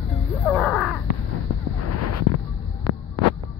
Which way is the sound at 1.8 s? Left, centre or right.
Left.